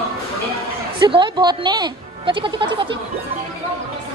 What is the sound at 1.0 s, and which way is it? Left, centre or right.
Speech, centre.